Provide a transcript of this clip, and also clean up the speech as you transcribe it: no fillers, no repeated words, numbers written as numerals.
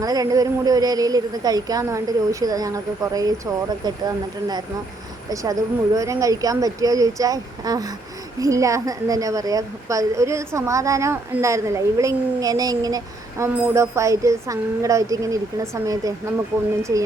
ഞങ്ങൾ രണ്ടുപേരും കൂടി ഒരു ഇലയിലിരുന്ന് കഴിക്കാമെന്ന് പറഞ്ഞിട്ട് രോഷി ഞങ്ങൾക്ക് കുറേ ചോറൊക്കെ ഇട്ട് തന്നിട്ടുണ്ടായിരുന്നു. പക്ഷെ അത് മുഴുവനും കഴിക്കാൻ പറ്റുമോ ചോദിച്ചാൽ ഇല്ല എന്ന് തന്നെ പറയാം. ഒരു സമാധാനം ഉണ്ടായിരുന്നില്ല. ഇവളിങ്ങനെ ഇങ്ങനെ മൂഡ് ഓഫായിട്ട് സങ്കടമായിട്ട് ഇങ്ങനെ ഇരിക്കുന്ന സമയത്ത് നമുക്കൊന്നും ചെയ്യാൻ.